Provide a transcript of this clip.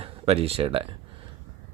പരീക്ഷയുടെ.